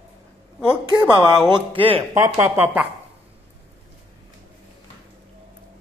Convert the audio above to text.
Okay బావా, okay. పాపా పాపా.